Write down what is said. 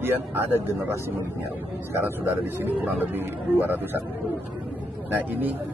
Kemudian ada generasi milenial. Sekarang sudah ada di sini kurang lebih 200-an. Nah, ini